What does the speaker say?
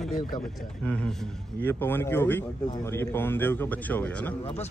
देव का बच्चा है। ये पवन की हो गई और ये पवन देव का बच्चा हो गया ना। वापस।